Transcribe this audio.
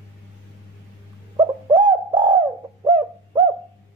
(no speech)